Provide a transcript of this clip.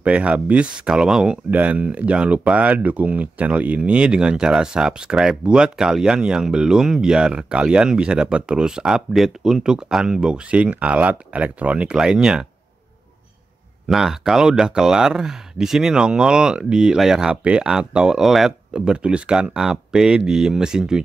Habis kalau mau. Dan jangan lupa dukung channel ini dengan cara subscribe buat kalian yang belum, biar kalian bisa dapat terus update untuk unboxing alat elektronik lainnya. Nah, kalau udah kelar, di sini nongol di layar HP atau LED bertuliskan AP di mesin cuci.